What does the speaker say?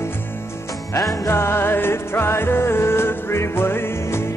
And I've tried every way.